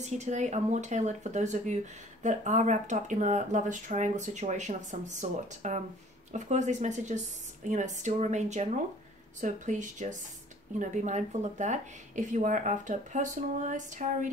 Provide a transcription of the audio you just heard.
Here today are more tailored for those of you that are wrapped up in a lover's triangle situation of some sort. Of course, these messages, you know, still remain general, so please just, you know, be mindful of that. If you are after personalized tarot reading,